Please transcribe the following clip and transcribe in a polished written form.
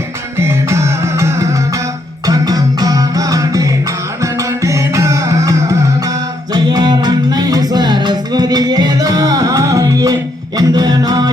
நன்னே நானா தன்னம் தானே நானே நானா. ஜெயரன்னை சரஸ்வதியேதாயே என்ற.